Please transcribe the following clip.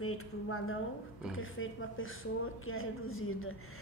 Feito por um anão do que feito por uma pessoa que é reduzida.